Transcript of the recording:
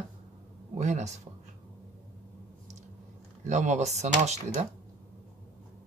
وهنا صفار. لو ما بصيناش لده.